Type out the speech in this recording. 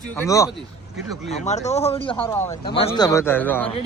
આમ જો કેટલું ક્લિયર. અમારે તો ઓહો વિડીયો સારો આવે. મસ્ત બતાવે જો.